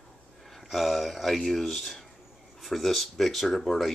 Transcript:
I used, for this big circuit board, I